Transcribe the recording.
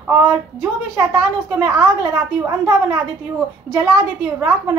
और जो भी शैतान है उसको मैं आग लगाती हूँ, अंधा बना देती हूँ, जला देती हूँ, राख बना।